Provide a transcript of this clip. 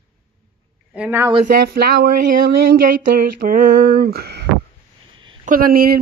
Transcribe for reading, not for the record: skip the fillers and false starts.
And I was at Flower Hill in Gaithersburg because I needed